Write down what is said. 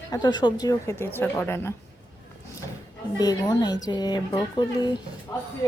এত সবজিও খেতে ইচ্ছা করে না। বেগুন, এই যে ব্রোকলি।